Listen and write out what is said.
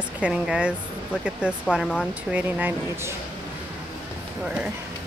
Just kidding, guys. Look at this watermelon, $2.89 each for